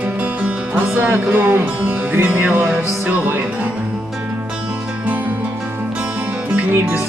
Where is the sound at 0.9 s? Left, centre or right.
Right.